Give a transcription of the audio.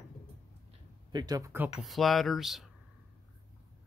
Picked up a couple flatters.